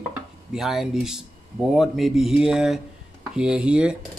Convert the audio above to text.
behind this board, maybe here, here, here.